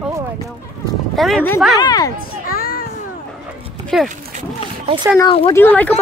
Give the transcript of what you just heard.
Right now. And then dance. Here. I said now, what do you like about